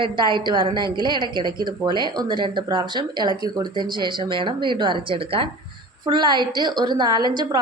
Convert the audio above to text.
റെഡായിട്ട് വരണമെങ്കിൽ ഇടയ്ക്കിടയ്ക്ക് ഇതുപോലെ 1-2 പ്രാവശ്യം ഇളക്കി കൊടുത്തതിന് ശേഷം വേണം വീണ്ടും അരച്ചെടുക്കാൻ. ഫുള്ളായിട്ട് ഒരു 4-5.